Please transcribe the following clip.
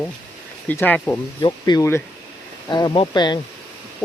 พี่ชาติผมยกปิวเลย หม้อแปลง